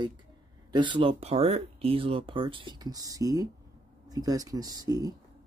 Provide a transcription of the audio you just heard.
Like this little part, these little parts, if you can see, if you guys can see.